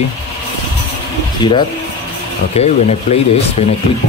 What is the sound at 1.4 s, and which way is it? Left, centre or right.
Speech, centre.